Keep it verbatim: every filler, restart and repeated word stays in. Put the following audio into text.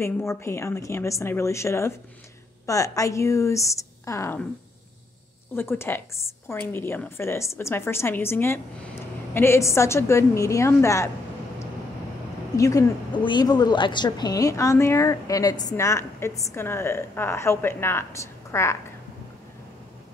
More paint on the canvas than I really should have, but I used um, Liquitex pouring medium for this. It's my first time using it, and it's such a good medium that you can leave a little extra paint on there and it's not, it's gonna uh, help it not crack.